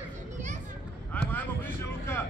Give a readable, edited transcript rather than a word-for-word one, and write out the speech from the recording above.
Ajmo, ajmo, bliže, Luka!